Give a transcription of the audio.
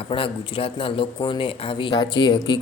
આપણા ગુજરાતના લોકોને આવી સાચી હકીકત.